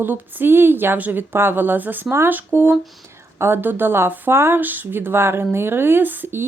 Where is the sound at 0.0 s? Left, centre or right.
Right.